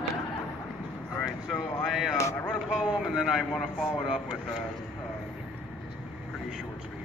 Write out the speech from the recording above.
All right, so I wrote a poem, and then I want to follow it up with a pretty short speech.